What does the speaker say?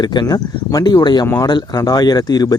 இருக்குங்க. வண்டியுடைய மாடல் 2020.